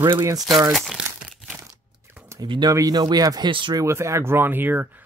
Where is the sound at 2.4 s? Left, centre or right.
Right.